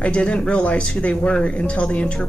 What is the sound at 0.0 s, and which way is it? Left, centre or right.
A man's voice, centre.